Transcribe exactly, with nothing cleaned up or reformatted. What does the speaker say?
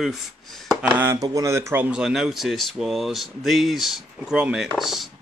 Roof. Uh, but one of the problems I noticed was these grommets.